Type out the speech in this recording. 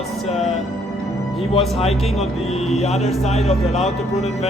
He was hiking on the other side of the Lauterbrunnen